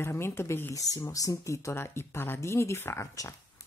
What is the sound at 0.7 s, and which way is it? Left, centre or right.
Speech, left.